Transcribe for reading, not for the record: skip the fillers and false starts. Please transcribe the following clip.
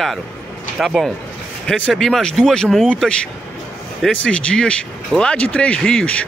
Tá bom. Recebi mais duas multas esses dias lá de Três Rios.